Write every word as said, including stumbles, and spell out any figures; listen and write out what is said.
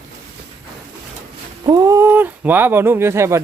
โอ้ยว้าบ่นุ่มอยู่ใช่บ่